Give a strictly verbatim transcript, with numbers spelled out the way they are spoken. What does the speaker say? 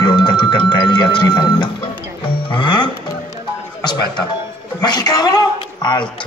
Bionda coi capelli a trivella. Eh? Aspetta, ma che cavolo? Alto.